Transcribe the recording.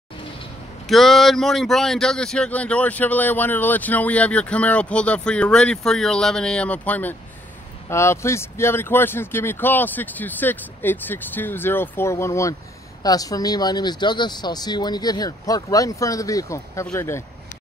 Good morning, Brian Douglas here at Glendora Chevrolet. I wanted to let you know we have your Camaro pulled up for you, ready for your 11 a.m. appointment. Please, if you have any questions, give me a call, 626-862-0411. Ask for me. My name is Douglas. I'll see you when you get here. Park right in front of the vehicle. Have a great day.